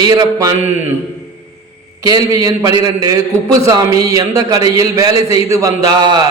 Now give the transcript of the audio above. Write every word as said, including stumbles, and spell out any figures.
வீரப்பன். கேள்வி எண் பனிரெண்டு. குப்புசாமி எந்த கடையில் வேலை செய்து வந்தார்?